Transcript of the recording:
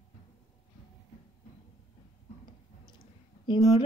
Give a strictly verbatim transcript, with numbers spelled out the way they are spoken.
ಈಗ ನೋಡ್ರಿ.